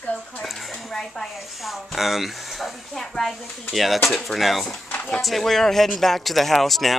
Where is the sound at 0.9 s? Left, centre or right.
Centre.